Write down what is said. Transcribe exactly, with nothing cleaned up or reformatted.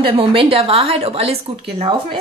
Der Moment der Wahrheit, ob alles gut gelaufen ist.